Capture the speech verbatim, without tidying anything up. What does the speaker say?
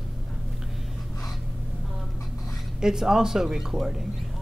It's also recording.